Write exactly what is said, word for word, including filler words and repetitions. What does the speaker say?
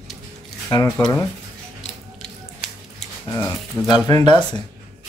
রান্না করো না? গার্লফ্রেন্ড আছে?